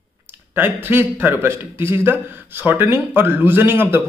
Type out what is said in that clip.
Type 3 thyroplasty. This is the shortening or loosening of the